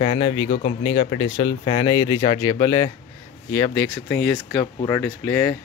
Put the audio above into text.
Fan है we go company का, pedestal fan है, ये रिचार्जेबल है। ये आप देख सकते हैं, ये इसका पूरा डिस्प्ले है।